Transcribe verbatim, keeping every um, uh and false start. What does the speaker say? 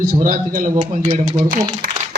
శివరాత్రి కల్లా ఓపెన్ చేయడం కొరకు.